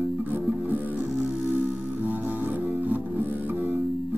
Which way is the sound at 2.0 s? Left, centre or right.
Right.